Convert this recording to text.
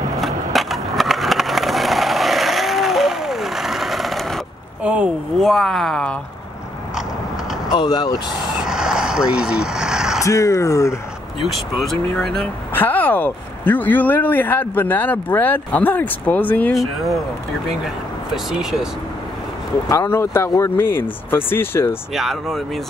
Oh, wow. Oh, that looks crazy. Dude. You exposing me right now? How? You literally had banana bread? I'm not exposing you. Chill. You're being facetious. I don't know what that word means. Facetious. Yeah, I don't know what it means.